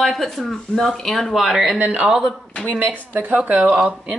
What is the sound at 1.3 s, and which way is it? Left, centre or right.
Speech, centre.